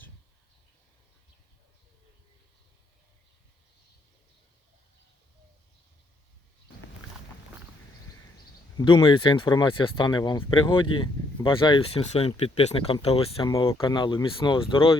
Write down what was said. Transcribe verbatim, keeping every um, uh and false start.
Думаю, ця інформація стане вам в пригоді. Бажаю всім своїм підписникам та гостям мого каналу міцного здоров'я.